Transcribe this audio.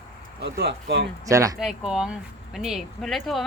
เอาตัวกอง ใช่ล่ะ ได้กองวันนี้เพิ่นเลยโทร